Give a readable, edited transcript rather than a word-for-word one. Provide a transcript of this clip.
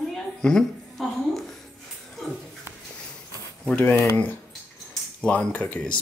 Mm-hmm. Uh-huh. We're doing lime cookies.